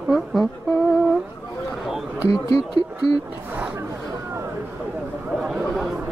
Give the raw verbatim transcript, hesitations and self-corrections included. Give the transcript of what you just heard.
Tut, tut, tut, tut.